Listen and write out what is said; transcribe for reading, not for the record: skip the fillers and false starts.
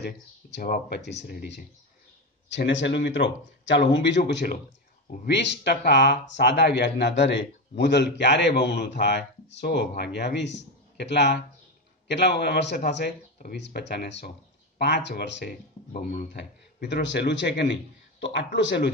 જવાબ 25 રેડી છે. છે ને સહેલું મિત્રો? ચાલો હું બીજું પૂછી લઉં. 20% સાદા વ્યાજના દરે મુદલ ક્યારે બમણું થાય? 100 ભાગ્યા 20. કેટલા કેટલા વર્ષે થશે? તો 20 50 ને 100, 5 વર્ષે બમણું થાય. મિત્રો, સહેલું છે કે નહીં? તો આટલું સહેલું.